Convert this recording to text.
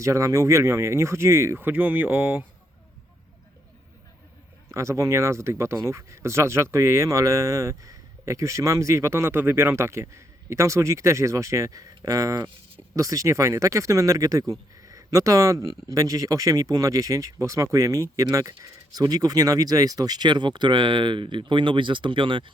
Z ziarnami, uwielbiam je. Nie chodziło mi o... A zapomniałem nazwy tych batonów. Rzadko je jem, ale jak już mam zjeść batona, to wybieram takie. I tam słodzik też jest właśnie dosyć niefajny. Tak jak w tym energetyku. No to będzie 8,5 na 10, bo smakuje mi. Jednak słodzików nienawidzę, jest to ścierwo, które powinno być zastąpione.